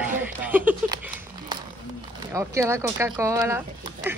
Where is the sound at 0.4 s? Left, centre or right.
Centre.